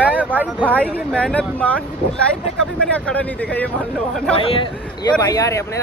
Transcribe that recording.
भाई की मेहनत मान, लाइफ में कभी मैंने अखाड़ा नहीं देखा, ये मान लो ना। भाई, ये भाई यार अपने।